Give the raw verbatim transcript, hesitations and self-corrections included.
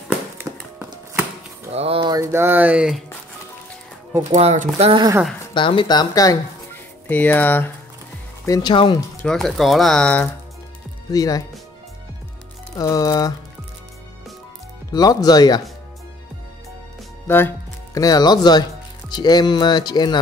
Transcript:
Rồi đây, hộp quà của chúng ta tám mươi tám cành. Thì à, bên trong chúng ta sẽ có là cái gì này? Ờ, lót giày à? Đây, cái này là lót giày. Chị em chị em nào.